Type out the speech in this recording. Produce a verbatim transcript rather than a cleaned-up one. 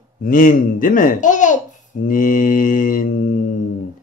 Nin, değil mi? Evet. Nin.